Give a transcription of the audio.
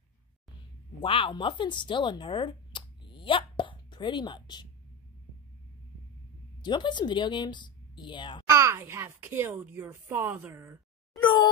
Wow, Muffin's still a nerd? Yep, pretty much. Do you want to play some video games? Yeah. I have killed your father. No!